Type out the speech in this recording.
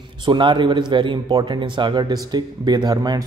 Sonar River is very important in Sagar district. Bedharma and